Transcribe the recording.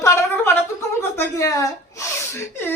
পাড়ার করে পাড়া তুই কবুল করতে গিয়া।